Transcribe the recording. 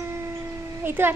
Itu.